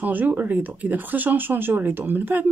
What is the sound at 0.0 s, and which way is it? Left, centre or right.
Speech, right.